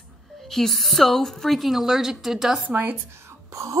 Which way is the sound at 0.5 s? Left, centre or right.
Centre.